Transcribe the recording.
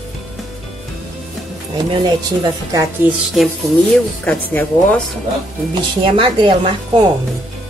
Aí meu netinho vai ficar aqui esse tempo comigo, por causa desse negócio. O bichinho é magrelo, mas come.